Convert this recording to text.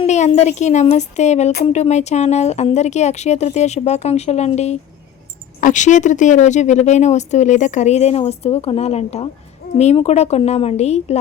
అండి అందరికీ నమస్తే, welcome to my channel. అందరికీ అక్షయ తృతీయ శుభాకాంక్షలు అండి. అక్షయ తృతీయ రోజు విలువైన వస్తువు లేదా ఖరీదైన వస్తువు కొనాలంట. మేము కూడా కొన్నామండి.